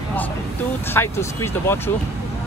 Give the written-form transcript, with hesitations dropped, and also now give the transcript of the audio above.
Too tight to squeeze the ball through.